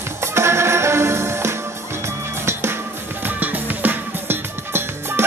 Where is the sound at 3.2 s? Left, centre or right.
Right.